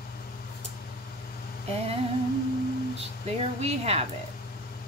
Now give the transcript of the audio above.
And there we have it.